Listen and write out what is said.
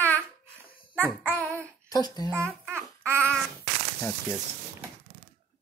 Touchdown. Have kids.